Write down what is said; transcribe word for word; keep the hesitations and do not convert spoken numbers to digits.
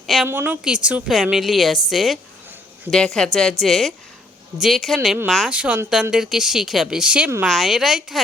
এমনও কিছু ফ্যামিলি আছে, দেখা যায় যে যেখানে মা সন্তানদেরকে শিখাবে, সে মায়েরাই থাকে।